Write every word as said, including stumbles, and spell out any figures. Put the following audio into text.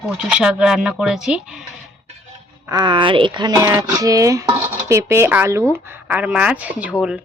কচু শাক রান্না করেছি। আর এখানে আছে পেঁপে, আলু আর মাছ ঝোল।